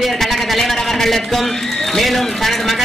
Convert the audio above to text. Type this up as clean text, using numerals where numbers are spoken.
கழக தலைவர் அவர்களுக்கும், மேலும் தனது மகள்.